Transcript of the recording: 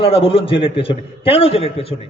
বলুন জেলের পেছনে। কেন জেলের পেছনে?